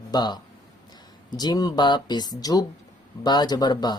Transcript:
বা, জিম বা পেশ জুব, বা জবর বা।